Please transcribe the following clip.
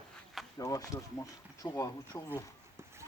Yavaş yavaş maş. Bu çok ağır, bu çok zor.